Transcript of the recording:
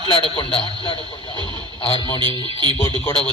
మాట్లాడకుండా harmonium, keyboard కూడా.